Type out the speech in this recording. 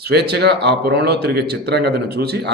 స్వేచ్ఛగా ఆ పురంలో తిరిగే చిత్రాంగదను చూసి.